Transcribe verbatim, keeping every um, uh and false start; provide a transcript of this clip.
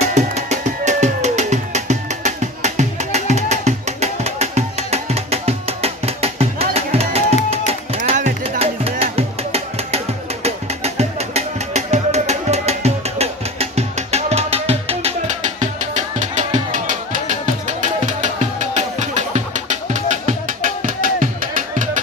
(no speech)